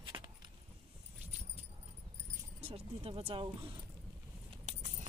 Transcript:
सर्दी तो बचाओ।